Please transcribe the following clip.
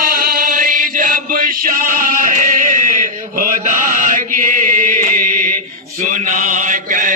जब शाह खुदा की सुना कर।